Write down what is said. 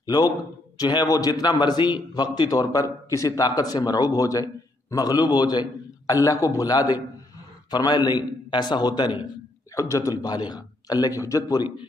लोग जो है वो जितना मर्जी वक्ती तौर पर किसी ताकत से मरऊब हो जाए, मगलूब हो जाए, अल्लाह को भुला दे, फरमाया नहीं, ऐसा होता नहीं। हुज्जतुल बालिगा, अल्लाह की हुज्जत पूरी।